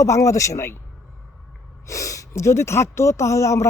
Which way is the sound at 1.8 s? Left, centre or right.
Left.